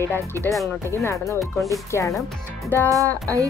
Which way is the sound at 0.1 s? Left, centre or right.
Left.